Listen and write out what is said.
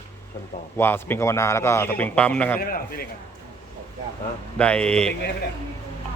วาล์วสปริงกาวนาแล้วก็สปริงปั๊มนะครับ ได้